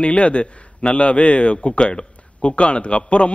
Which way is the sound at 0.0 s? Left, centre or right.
Left.